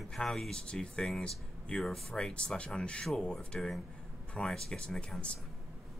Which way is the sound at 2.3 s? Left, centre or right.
Centre.